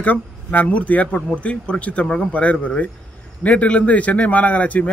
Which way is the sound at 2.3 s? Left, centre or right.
Left.